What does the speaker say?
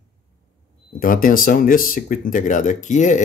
Então a tensão nesse circuito integrado aqui é